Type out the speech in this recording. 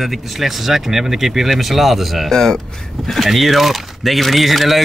Dat ik de slechtste zakken heb, want ik heb hier alleen maar salades. En hier ook, denk je van hier zit een leuke.